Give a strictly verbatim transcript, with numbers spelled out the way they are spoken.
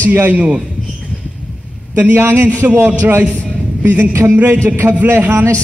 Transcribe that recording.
Nhw. Dyn ni angen llywodraeth bydd yn cymryd y cyfle hanes.